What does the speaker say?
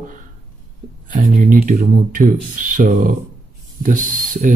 and you need to remove 2. So this